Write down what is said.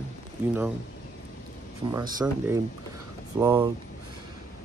You know, for my Sunday vlog.